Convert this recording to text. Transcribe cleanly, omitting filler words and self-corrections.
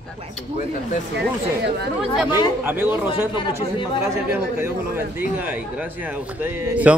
50 pesos. Dulce. Amigo Rosendo, muchísimas gracias, viejo, que Dios me lo bendiga y gracias a usted. Son